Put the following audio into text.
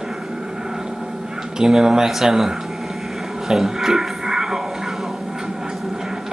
Give me my max ammo. Thank you.